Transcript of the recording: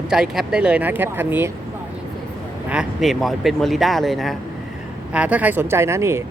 ใจแคปได้เลยนะแคปคันนี้ เบาะยังสวย นะนี่หมอเป็นเมอริด้าเลยนะฮะ ถ้าใครสนใจนะนี่